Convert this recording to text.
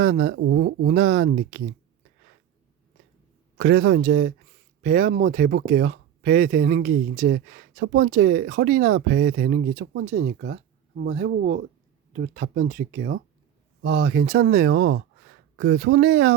온화한 느낌. 그래서 이제 배에 한번 대볼게요. 배에 대는 게 이제 첫 번째, 허리나 배에 대는 게 첫 번째니까 한번 해보고 또 답변 드릴게요. 아, 괜찮네요. 그 손에.